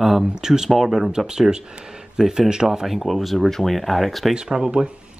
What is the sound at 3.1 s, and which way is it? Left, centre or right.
Speech, centre.